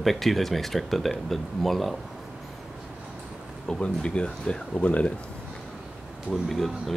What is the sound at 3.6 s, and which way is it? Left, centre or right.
Speech, centre.